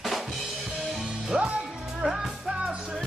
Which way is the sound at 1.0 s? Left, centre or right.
Centre.